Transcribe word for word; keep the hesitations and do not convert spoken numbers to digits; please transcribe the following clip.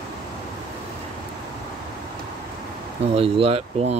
All these light blonde.